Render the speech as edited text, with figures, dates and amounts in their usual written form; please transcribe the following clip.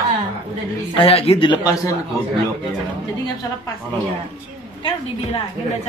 Udah di Kayak gitu dilepasin goblok ya. Jadi nggak bisa lepas dia. Kan udah dibilang udah.